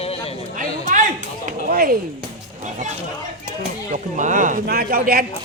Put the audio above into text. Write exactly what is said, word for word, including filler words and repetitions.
ไปไป โอ้ย ยกขึ้นมา ขึ้นมาเจ้าแดน